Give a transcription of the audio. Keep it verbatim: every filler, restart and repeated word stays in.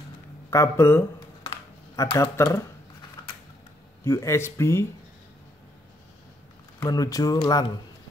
Kabel adapter U S B menuju LAN.